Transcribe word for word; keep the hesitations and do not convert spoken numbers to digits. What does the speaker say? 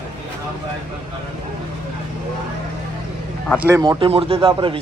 આટલી મોટી મૂર્તિ તો આપણે.